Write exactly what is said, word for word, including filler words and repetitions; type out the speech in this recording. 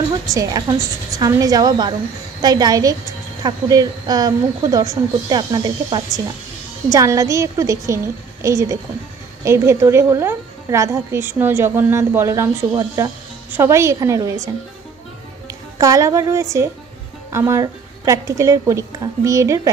হচ্ছে, এখন সামনে যাওয়া বারণ, তাই ডাইরেক্ট ঠাকুরের মুখ দর্শন করতে আপনাদেরকে পাচ্ছি না। জানলা দিয়ে একটু দেখিয়ে নিই। এই যে দেখুন, এই ভেতরে হলো রাধা কৃষ্ণ, জগন্নাথ, বলরাম, সুভদ্রা সবাই এখানে রয়েছেন। কাল আবার রয়েছে আমার প্র্যাকটিক্যালের পরীক্ষা, বিএডের।